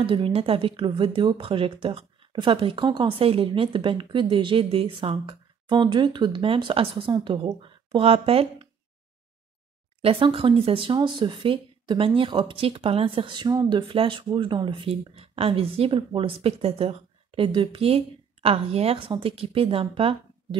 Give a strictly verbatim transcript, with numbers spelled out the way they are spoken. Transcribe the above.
De lunettes avec le vidéoprojecteur. Le fabricant conseille les lunettes BenQ D G D cinq, vendues tout de même à soixante euros. Pour rappel, la synchronisation se fait de manière optique par l'insertion de flèches rouges dans le film, invisible pour le spectateur. Les deux pieds arrière sont équipés d'un pas de